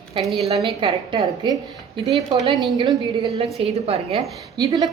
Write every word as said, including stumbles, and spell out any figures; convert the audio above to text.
தண்ணி எல்லாமே கரெக்டாக இருக்குது. இதே போல் நீங்களும் வீடுகளில் செய்து பாருங்கள். இதில்.